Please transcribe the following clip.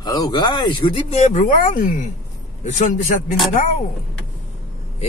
Hello guys, good evening everyone. Luzon, Visayas, Mindanao.